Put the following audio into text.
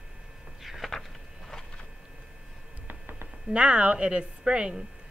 Now it is spring.